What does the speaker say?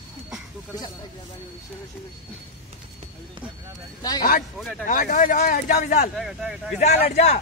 हट हट हट जा विशाल, विशाल हट जा।